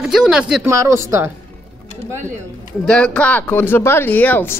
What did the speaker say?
Где у нас Дед Мороз-то? Заболел. Да как? Он заболел.